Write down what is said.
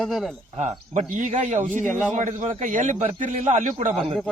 But ಈಗ ಈ ಔಷಧಿ ಯೂಸ್ ಮಾಡಿದ ಬಳಿಕ ಎಲ್ಲಿ ಬರ್ತಿರ್ಲಿಲ್ಲ ಅಲ್ಲಿ ಕೂಡ ಬಂದ.